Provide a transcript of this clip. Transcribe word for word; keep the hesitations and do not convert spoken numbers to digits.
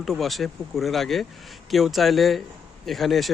উল্টো পাশে পুকুরের আগে। কেউ চাইলে এখানে এসে।